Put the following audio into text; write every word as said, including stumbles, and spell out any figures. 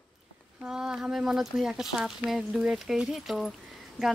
हाँ, हमें मनोज भैया के साथ में डुएट करी थी तो। गाना।